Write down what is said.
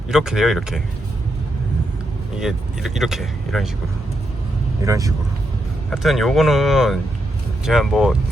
이렇게 돼요. 이렇게 이게 이렇게 이런 식으로. 하여튼 요거는 제가 뭐.